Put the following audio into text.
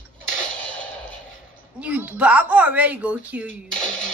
But I'm already gonna kill you.